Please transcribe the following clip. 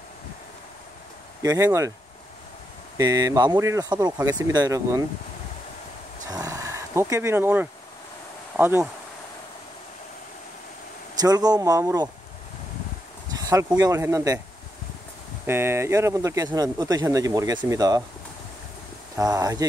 여행을 마무리를 하도록 하겠습니다, 여러분. 자, 도깨비는 오늘 아주 즐거운 마음으로 잘 구경을 했는데 여러분들께서는 어떠셨는지 모르겠습니다. 자, 이제.